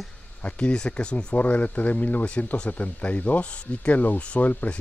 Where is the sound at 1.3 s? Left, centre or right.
Left.